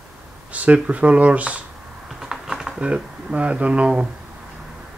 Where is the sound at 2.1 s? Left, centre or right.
Centre.